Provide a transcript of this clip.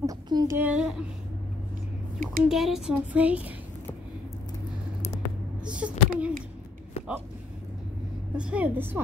You can get it. You can get it, snowflake. Let's just bring it. Oh, let's play with this one.